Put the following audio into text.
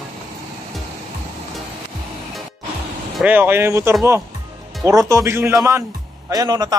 Pre, okay na yung motor mo. Puro tubig yung laman. Ayan o,